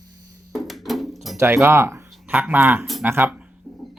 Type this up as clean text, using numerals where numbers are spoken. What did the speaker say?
สนใจก็ทักมานะครับ